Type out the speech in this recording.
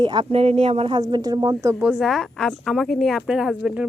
আপনার নিয়ে আমার হাজবেন্ডের মন্তব্য যা, আমাকে নিয়ে আপনার হাজবেন্ডের।